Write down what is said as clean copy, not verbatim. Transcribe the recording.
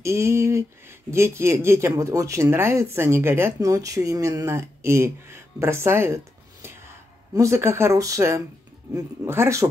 И детям вот очень нравится, они горят ночью именно и бросают. Музыка хорошая, хорошо.